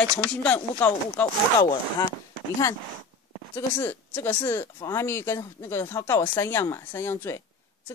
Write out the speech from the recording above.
重新乱诬告我了哈！你看，这个是妨害秘密跟那个他告我三样嘛，三样罪。这。